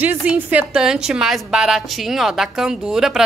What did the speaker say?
Desinfetante mais baratinho, ó, da Candura, pra